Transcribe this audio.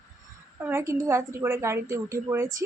আমরা কিন্তু তাড়াতাড়ি করে গাড়িতে উঠে পড়েছি।